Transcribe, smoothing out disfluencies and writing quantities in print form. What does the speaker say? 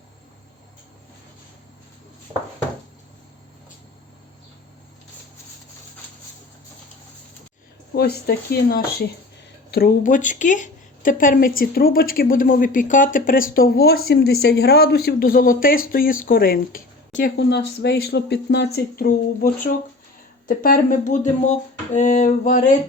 Ось такі наші трубочки. Тепер ми ці трубочки будемо випікати при 180 градусів до золотистої скоринки. Таких у нас вийшло 15 трубочок. Тепер ми будемо варити.